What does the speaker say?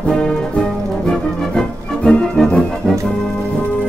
(no speech)